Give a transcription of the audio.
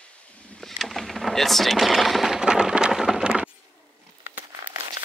It's stinky.